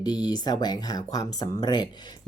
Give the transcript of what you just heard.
ดี แสวงหาความสำเร็จ